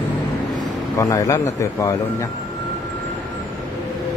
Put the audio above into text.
Con này rất là tuyệt vời luôn nha.